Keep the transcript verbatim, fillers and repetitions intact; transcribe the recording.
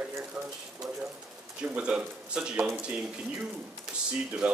Right here, Coach Mojo. Jim, with a, such a young team, can you see development?